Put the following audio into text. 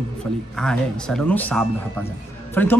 Eu falei, ah, é, isso era no sábado, rapaziada. Eu falei, então